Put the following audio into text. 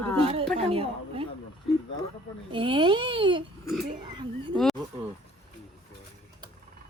ഏ.